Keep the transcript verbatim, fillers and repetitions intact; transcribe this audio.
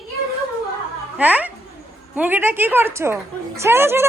হ্যাঁ, মুরগিটা কি করছো? ছেড়ে ছেড়ে।